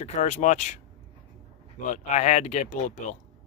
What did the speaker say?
Cars much, but I had to get Bullet Bill.